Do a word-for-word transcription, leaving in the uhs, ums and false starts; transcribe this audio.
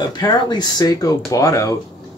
Apparently Seiko bought out